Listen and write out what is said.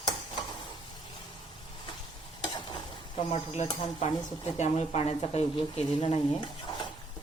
टमाटरला छान पाणी सुटते, त्यामुळे पाण्याचा काही उपयोग केलेला नाही आहे.